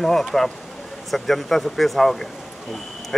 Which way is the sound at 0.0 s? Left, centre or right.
Centre.